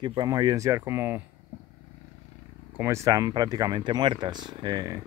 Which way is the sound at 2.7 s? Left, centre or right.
Centre.